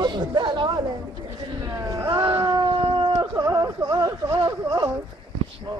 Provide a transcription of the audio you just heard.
بهالعالم. اخ اخ اخ اخ اخ.